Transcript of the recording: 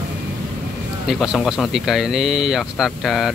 Ini 003 ini yang start dari